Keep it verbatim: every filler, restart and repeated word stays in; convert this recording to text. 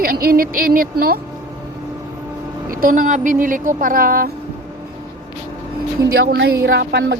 Ang init-init, no? Ito na nga binili ko para hindi ako nahihirapan mag